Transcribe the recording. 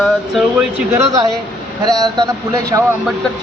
चळवळीची गरज आहे. खऱ्या अर्थानं फुले शाहू आंबेडकर.